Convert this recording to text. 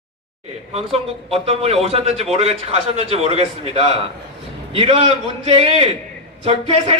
방송국 어떤 분이 오셨는지 모르겠지 가셨는지 모르겠습니다. 이러한 문재인 적폐.